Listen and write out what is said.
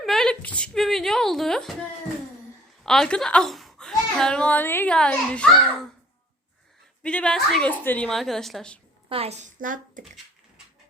Böyle küçük bir video oldu. Arkada pervaneye geldi şu an. Bir de ben size göstereyim arkadaşlar. Başlattık.